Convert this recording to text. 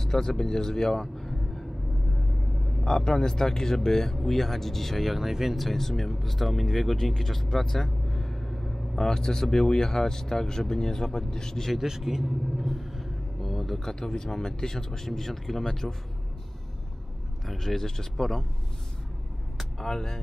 Sytuacja będzie rozwijała. A plan jest taki, żeby ujechać dzisiaj jak najwięcej. W sumie zostało mi 2 godzinki czasu pracy. A chcę sobie ujechać tak, żeby nie złapać dzisiaj dyszki, bo do Katowic mamy 1080 km. Także jest jeszcze sporo. Ale